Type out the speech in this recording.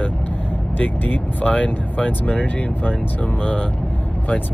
Dig deep and find some energy and find some.